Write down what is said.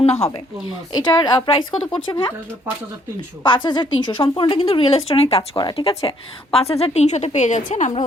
হবে। এটার প্রাইস কত পড়ছে ভাইয়া? 5300। 5300। সম্পূর্ণটা কিন্তু রিয়েল স্টোনের কাজ করা, ঠিক আছে? 5300-তে পেয়ে যাচ্ছেন। আমরা।